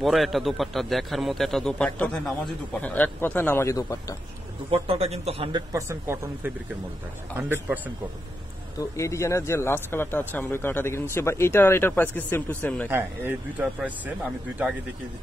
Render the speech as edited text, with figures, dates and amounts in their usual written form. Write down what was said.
বড় একটা দোপাট্টা, দেখার মতো একটা দোপাট্টা। এক কথায় নামাজি দুপাট্টা। হ্যাঁ, এক কথায় নামাজি দোপাট্টা। দুপাট্টাটা কিন্তু 100% কটন ফেব্রিকের মধ্যে থাকছে, 100% কটন। তো এই ডিজাইনের যে লাস্ট কালারটা আছে আমরা ওই কালারটা দেখে নিচ্ছি। বা এটা আর এটার প্রাইস কি same to same নাকি? হ্যাঁ, এই দুইটার প্রাইস সেম। আমি দুইটা আগে দেখিয়ে দিচ্ছি।